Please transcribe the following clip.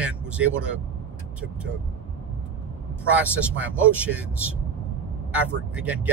Was able to process my emotions after, again,